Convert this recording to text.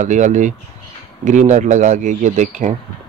वाली green net लगा के। ये देखें।